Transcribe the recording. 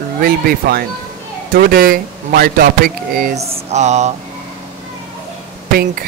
Will be fine. Today my topic is a pink.